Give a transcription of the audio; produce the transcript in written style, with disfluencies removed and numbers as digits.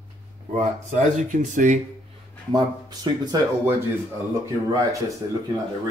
Right, so as you can see, my sweet potato wedges are looking righteous. They're looking like they're ready.